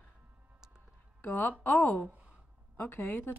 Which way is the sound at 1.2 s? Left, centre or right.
Left.